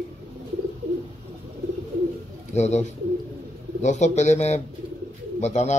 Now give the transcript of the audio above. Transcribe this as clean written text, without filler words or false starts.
देखो दोस्तों पहले मैं बताना।